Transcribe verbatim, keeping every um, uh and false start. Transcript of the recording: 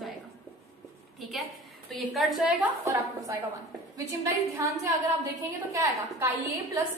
जाएगा, ठीक है। तो ये कट जाएगा और आपके पास आएगा one, which implies, ध्यान से अगर आप देखेंगे तो क्या आएगा, काई ए प्लस।